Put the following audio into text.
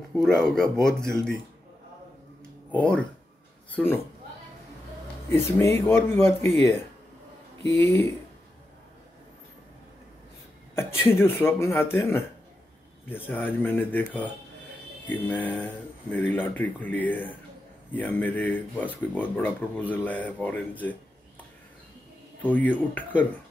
पूरा होगा बहुत जल्दी। और सुनो, इसमें एक और भी बात कही है कि अच्छे जो स्वप्न आते हैं ना, जैसे आज मैंने देखा कि मेरी लॉटरी खुली है या मेरे पास कोई बहुत बड़ा प्रपोजल आया है फॉरेन से, तो ये उठकर।